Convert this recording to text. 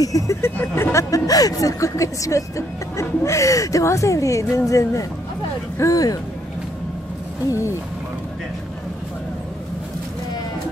すっごい悔しかった。でも朝より全然ね。うん。いいいい。